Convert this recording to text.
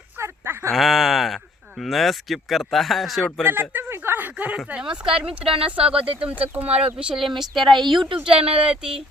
करता. हा, न स्किप करता शेवटपर्यंत. तुम्ही गोळा करत. नमस्कार मित्रांनो, स्वागत आहे तुमचं कुमार ऑफिशियल MH 13 YouTube चॅनलवरती.